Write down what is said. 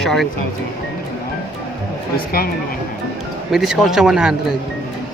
Shark. Discount 100. May discount siya 100.